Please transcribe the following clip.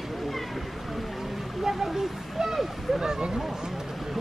Il y avait des sièges.